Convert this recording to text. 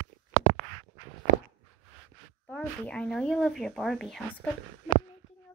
Barbie, I know you love your Barbie house, but we're making a